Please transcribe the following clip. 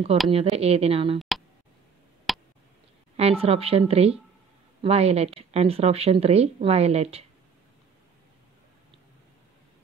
കുറഞ്ഞത് ഏതിനാണ്? Answer option 3 violet. Answer option 3 violet.